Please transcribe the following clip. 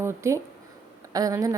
ஊற்றி அதை வந்து.